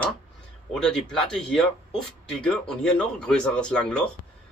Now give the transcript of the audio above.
Oder die Platte hier aufdicke und hier noch ein größeres Langloch.